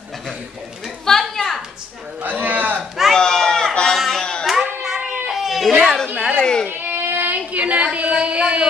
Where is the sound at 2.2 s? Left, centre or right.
Right.